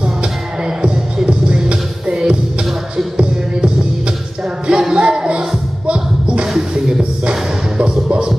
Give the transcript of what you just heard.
Format it, touch it, bring it, pay it, watch it, turn it, leave it, stop, format it. Who's the king of the sound? Bust a bust.